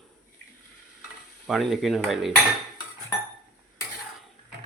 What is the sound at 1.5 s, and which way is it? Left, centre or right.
Speech, centre.